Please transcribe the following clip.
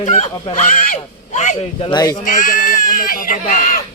Opera. Okay, dalawang Nay. kamay, pababa.